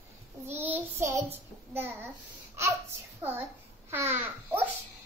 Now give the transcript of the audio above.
G H the H for house.